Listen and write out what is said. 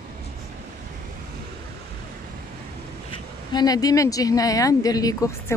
أنا ديما نجي هنايا ندير les courses.